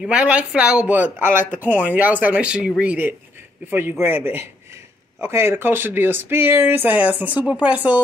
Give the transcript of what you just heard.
You might like flour, but I like the corn. You always gotta make sure you read it before you grab it. Okay, the kosher dill spears. I have some Superpressos.